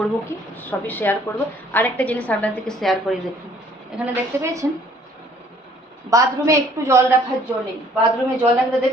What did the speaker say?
করবো কি সবই শেয়ার করব। আর একটা জিনিস আপনাদেরকে শেয়ার করে দেখুন, এখানে দেখতে পেয়েছেন বাথরুমে একটু জল রাখার জল নেই। বাথরুমে জল রাখলে।